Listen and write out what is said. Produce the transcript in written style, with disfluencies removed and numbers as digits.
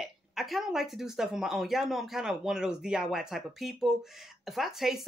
I kind of like to do stuff on my own. Y'all know I'm kind of one of those DIY type of people. If I taste